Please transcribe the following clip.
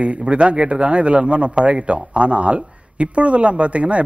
இப்படி தான் கேட்டிருக்காங்க, இதுல நம்ம பழகிட்டோம். ஆனால் இப்பொழுதெல்லாம் பார்த்தீங்கன்னா.